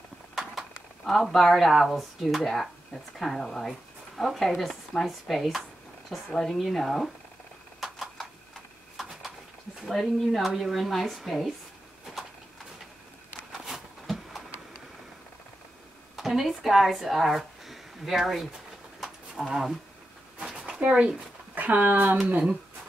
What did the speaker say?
All barred owls do that. It's kind of like, okay, this is my space. Just letting you know. Just letting you know you're in my space. And these guys are very, very calm and